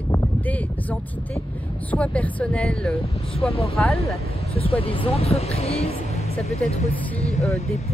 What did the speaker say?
Des entités, soit personnelles, soit morales, ce soit des entreprises, ça peut être aussi des